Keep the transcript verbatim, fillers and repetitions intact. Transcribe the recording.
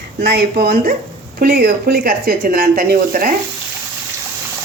நான் இப்போ வந்து புளி புளி கரைச்சி வச்சுருந்தேன், நான் தண்ணி ஊற்றுறேன்.